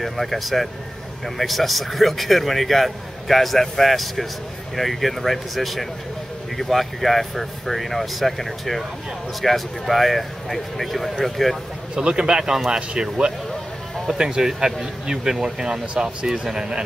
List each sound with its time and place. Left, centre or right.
0.0 s speech: centre
11.9 s a man's voice: centre
12.5 s speech: centre
12.9 s a man's voice: right